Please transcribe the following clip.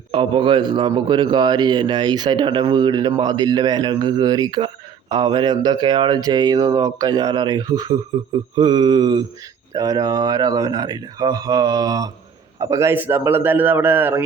അപ്പോൾ ഗൈസ്, നമുക്കൊരു കാര്യം, നൈസായിട്ട് അവന്റെ വീടിന്റെ മതിലിന്റെ മേലെ അങ്ങ് കയറിക്കുക. അവൻ എന്തൊക്കെയാണ് ചെയ്യുന്നത് നോക്കാൻ ഞാനറിയും. ഞാൻ ആരാന്ന് അവനറിയില്ല. ഹാ. അപ്പോൾ ഗൈസ്, നമ്മളെന്തായാലും അവിടെ ഇറങ്ങി.